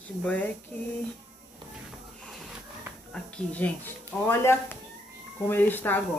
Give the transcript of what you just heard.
Black. Aqui, gente. Olha como ele está agora.